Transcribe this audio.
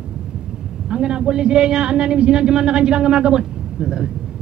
An ga na golli sire ɲa, an na nimisi nanti man na xanci ga ma gabondi.